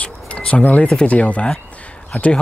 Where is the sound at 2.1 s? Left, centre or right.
Left.